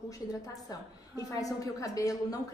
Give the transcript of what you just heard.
Puxa a hidratação e faz com que o cabelo não